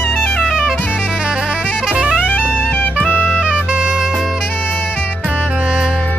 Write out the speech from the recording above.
(no speech)